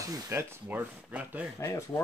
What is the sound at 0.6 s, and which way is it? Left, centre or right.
Speech, right.